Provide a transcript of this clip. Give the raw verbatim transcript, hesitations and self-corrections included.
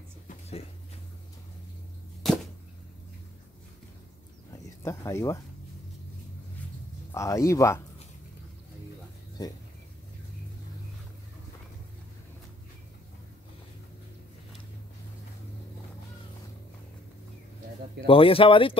Sí. Ahí está, ahí va. Ahí va. Ahí va. Sí. Pues hoy es sabadito.